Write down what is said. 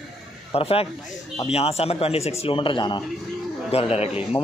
Perfect. अब यहाँ से हमें 26 किलोमीटर जाना घर डायरेक्टली।